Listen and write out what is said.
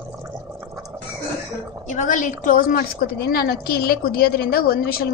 ಇವಾಗ lid close ಮಾಡಿಸ್ಕೊತಿದ್ದೀನಿ. ನಾನು ಅಕ್ಕಿ ಇಲ್ಲೇ ಕುದಿಯೋದ್ರಿಂದ ಒಂದು ವಿಷಲ್.